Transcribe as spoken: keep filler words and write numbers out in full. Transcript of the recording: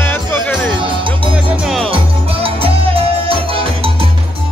Meu querido. Eu vou não.